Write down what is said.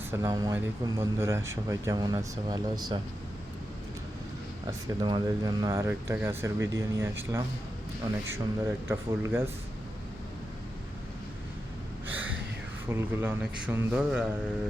আসসালামু আলাইকুম বন্ধুরা, সবাই কেমন আছো? ভালো আছো? আজকে তোমাদের জন্য আরো একটা গাছের ভিডিও নিয়ে আসলাম। অনেক সুন্দর একটা ফুল গাছ, ফুলগুলো অনেক সুন্দর। আর